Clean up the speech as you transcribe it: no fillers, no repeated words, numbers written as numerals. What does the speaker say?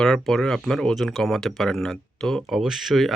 করার পরে আপনার ওজন কমাতে পারেন না। তো অবশ্যই।